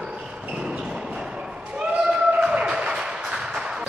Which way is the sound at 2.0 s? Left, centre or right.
Centre.